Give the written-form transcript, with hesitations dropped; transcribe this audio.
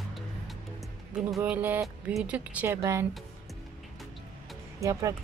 Bunu böyle büyüdükçe ben yaprak.